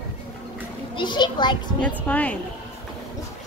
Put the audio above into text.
The sheep likes me. That's fine.